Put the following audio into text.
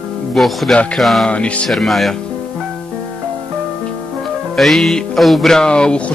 بۆ خوداکانی سەرمایە. ئەی ئەو برا و.